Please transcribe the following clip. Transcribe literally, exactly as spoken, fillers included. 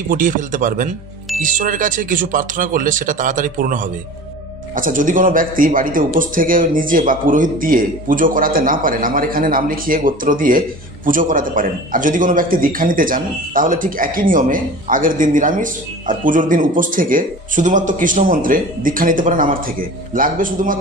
পটিয়ে ফেলতে পারবেন। ঈশ্বরের কাছে কিছু প্রার্থনা করলে সেটা তাড়াতাড়ি পূর্ণ হবে। আচ্ছা, যদি কোনো ব্যক্তি বাড়িতে উপোস থেকে নিজে বা পুরোহিত দিয়ে পুজো করাতে না পারেন, আমার এখানে নাম লিখিয়ে গোত্র দিয়ে পুজো করাতে পারেন। আর যদি কোনো ব্যক্তি দীক্ষা নিতে চান, তাহলে ঠিক একই নিয়মে আগের দিন নিরামিষ আর পুজোর দিন উপোস থেকে শুধুমাত্র কৃষ্ণ মন্ত্রে দীক্ষা নিতে পারেন আমার থেকে। লাগবে শুধুমাত্র।